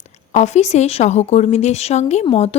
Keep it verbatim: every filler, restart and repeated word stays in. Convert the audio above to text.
অফিসে সহকর্মীদের সঙ্গে মত।